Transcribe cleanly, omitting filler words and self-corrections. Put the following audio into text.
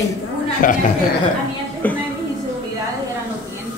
A mí antes una de mis inseguridades eran los dientes.